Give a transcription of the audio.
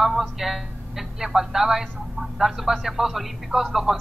Que a él le faltaba eso, dar su pase a Juegos Olímpicos, lo